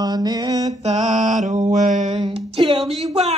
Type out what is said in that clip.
It that way. Tell me why.